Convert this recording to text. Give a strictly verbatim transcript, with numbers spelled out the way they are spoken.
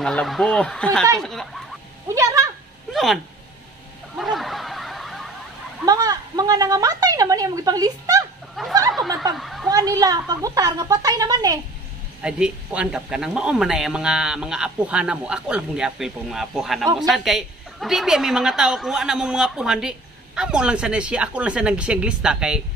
Mga labo. Uy, tay. Unya ra. Unsa man? Murag mga mga nangamatay naman yung gipanglista. Saan pa man pag kuan nila pagbutar nga patay naman eh. Ay di kuan kap kanang mao man ay mga mga apuhan na mo. Ako lang mong giapil po mga apuhan na mo. Oh, Sad kay di biya may mga tao kung wa na mo mga apuhan di amo lang sa na siya, ako lang sa nang siyang lista kay.